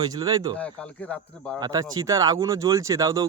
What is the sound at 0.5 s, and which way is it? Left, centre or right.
Speech, centre.